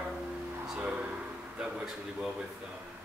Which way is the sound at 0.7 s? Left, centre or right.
Right.